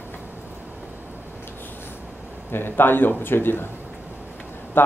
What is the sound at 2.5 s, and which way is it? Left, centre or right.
Speech, left.